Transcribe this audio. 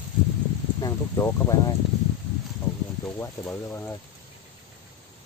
Năng thuốc chuột các bạn ơi. Ồ, con chuột quá trời bự các bạn ơi.